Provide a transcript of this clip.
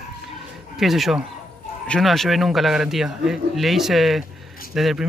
Qué sé yo. Yo no la llevé nunca la garantía. Le hice desde el primer